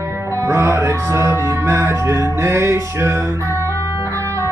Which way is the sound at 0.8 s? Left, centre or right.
Right.